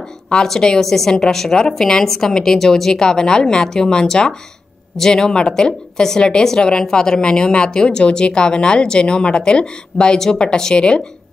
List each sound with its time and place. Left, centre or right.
0.3 s a woman's voice: centre